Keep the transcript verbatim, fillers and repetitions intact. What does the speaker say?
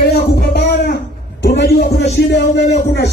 Kupambana, tunajua kuna shida ya umeme, kuna.